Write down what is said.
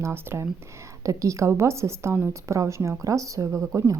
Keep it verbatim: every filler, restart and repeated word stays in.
Настроєм. Такі ковбаси стануть справжньою окрасою великоднього.